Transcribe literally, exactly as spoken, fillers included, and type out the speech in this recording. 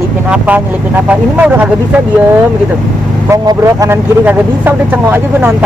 Nyelipin apa, nyelipin apa. Ini mah udah kagak bisa diem gitu. Mau ngobrol kanan kiri kagak bisa, udah cengok aja gue nonton.